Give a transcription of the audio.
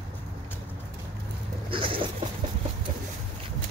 (no speech)